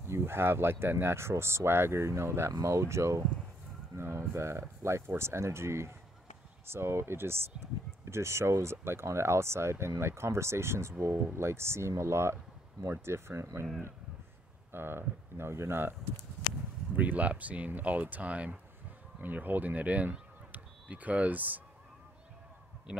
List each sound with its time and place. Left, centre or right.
0.1 s speech: right
14.7 s speech: right
16.9 s speech: right
22.9 s speech: centre